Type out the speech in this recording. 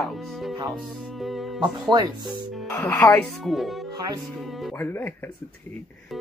House. House. A place. High school. High school. Why did I hesitate?